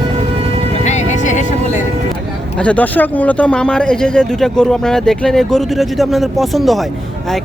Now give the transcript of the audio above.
হ্যাঁ, হেসে হেসে বলে। আচ্ছা দর্শক, মূলত মামার এই যে দুইটা গরু আপনারা দেখলেন, এই গরু দুটো যদি আপনাদের পছন্দ হয়,